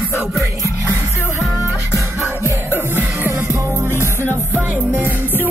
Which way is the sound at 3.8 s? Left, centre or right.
Left.